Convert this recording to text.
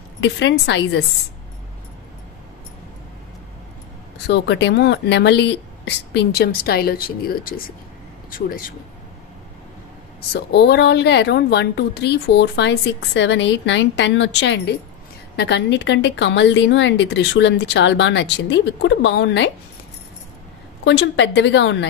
Different sizes. So ఒకటేమో నెమలి పించం style వచ్చింది, ఇది వచ్చేసి చూడొచ్చు. సో ఓవరాల్గా అరౌండ్ 1 2 3 4 5 6 7 8 9 10 వచ్చాయండి. నాకు అన్నిటికంటే కమల్దీను అండ్ త్రిశూలంది చాలా బాగా నచ్చింది. ఇవి కూడా బాగున్నాయి, కొంచెం పెద్దవిగా ఉన్నాయి.